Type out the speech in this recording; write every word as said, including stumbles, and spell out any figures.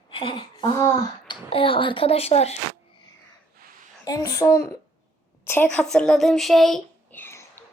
Aha. Ee, arkadaşlar en son tek hatırladığım şey.